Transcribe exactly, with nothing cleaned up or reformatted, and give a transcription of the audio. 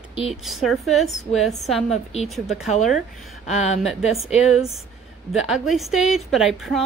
Each surface with some of each of the color. Um, this is the ugly stage, but I promise.